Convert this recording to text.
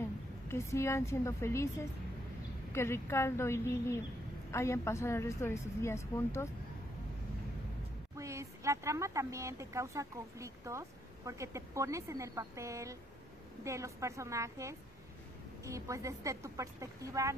Que sigan siendo felices, que Ricardo y Lili hayan pasado el resto de sus días juntos. Pues la trama también te causa conflictos porque te pones en el papel de los personajes y pues desde tu perspectiva.